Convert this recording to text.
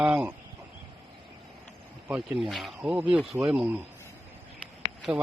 ง ปล่อยกินหญ้า โอ้ วิวสวยหม่องนี้ แต่ว่